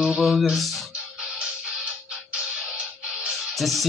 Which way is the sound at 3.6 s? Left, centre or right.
Centre.